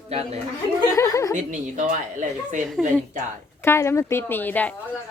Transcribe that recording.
จักเลย ติดหนี้ก็ไว้แล้วจังเซ็นแล้วจังจ่าย ค่ายแล้วมันติดหนีได้ แล้วก